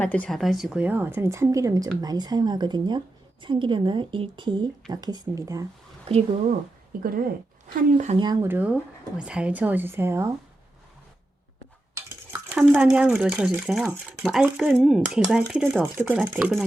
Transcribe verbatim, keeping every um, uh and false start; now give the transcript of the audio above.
맛도 잡아주고요. 저는 참기름을 좀 많이 사용하거든요. 참기름을 일 티 넣겠습니다. 그리고 이거를 한 방향으로 잘 저어주세요. 한 방향으로 저어주세요. 뭐 알끈 제거할 필요도 없을 것 같아요. 이거는.